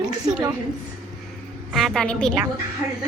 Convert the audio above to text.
ลิขสิทธิ์เหรอ ตอนนี้ปิดแล้ว 他人的。